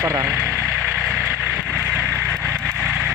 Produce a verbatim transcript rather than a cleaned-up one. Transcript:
Parang.